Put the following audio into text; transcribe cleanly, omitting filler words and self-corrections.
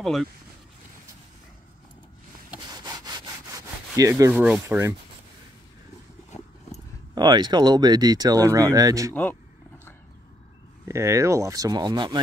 Have a look. Get a good rub for him. Oh, it's got a little bit of detail on round edge. Look. Yeah, it'll have something on that, mate.